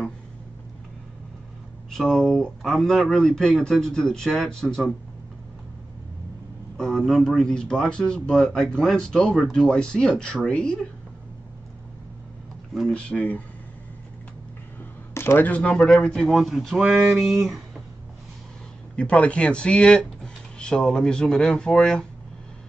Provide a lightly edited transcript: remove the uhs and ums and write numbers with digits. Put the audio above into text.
So I'm not really paying attention to the chat since I'm numbering these boxes, but I glanced over. Do I see a trade? Let me see. So I just numbered everything 1 through 20. You probably can't see it, so let me zoom it in for you.